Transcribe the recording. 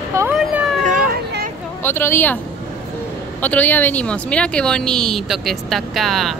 ¡Hola! Otro día. Otro día venimos. Mira qué bonito que está acá.